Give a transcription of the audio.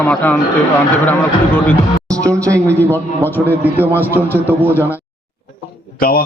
মাঠে আনতে পেরে আমরা খুবই গর্বিত। চলছে, ইংরেজি বছরের দ্বিতীয় মাস চলছে, তবুও জানাই। গাওয়া।